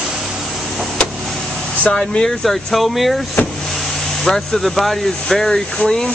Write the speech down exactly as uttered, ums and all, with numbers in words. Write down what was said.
Side mirrors are tow mirrors. Rest of the body is very clean.